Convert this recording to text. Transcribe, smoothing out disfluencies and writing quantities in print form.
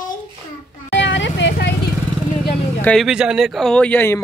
अरे face ID मिल गया, मिल गया। कहीं भी जाने का हो या।